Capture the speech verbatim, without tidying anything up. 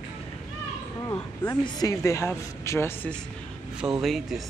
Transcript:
Oh, let me see if they have dresses for ladies.